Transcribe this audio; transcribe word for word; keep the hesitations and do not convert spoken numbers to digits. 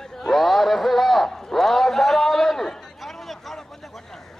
वाह रफ़ी वाह वाह।